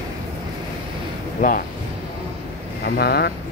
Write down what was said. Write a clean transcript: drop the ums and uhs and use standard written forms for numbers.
嗱，諗下。